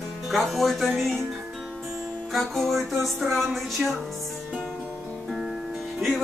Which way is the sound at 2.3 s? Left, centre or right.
Centre.